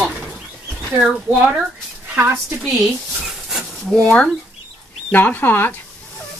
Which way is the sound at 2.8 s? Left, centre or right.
Centre.